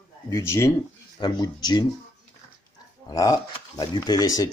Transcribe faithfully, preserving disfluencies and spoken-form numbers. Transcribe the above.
Du jean, un bout de jean. Voilà, bah, du P V C.